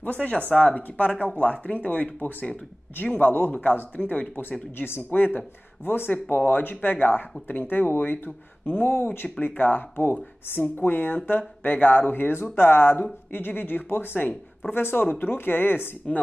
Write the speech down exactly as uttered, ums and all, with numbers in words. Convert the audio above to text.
Você já sabe que para calcular trinta e oito por cento de um valor, no caso trinta e oito por cento de cinquenta, você pode pegar o trinta e oito, multiplicar por cinquenta, pegar o resultado e dividir por cem. Professor, o truque é esse? Não.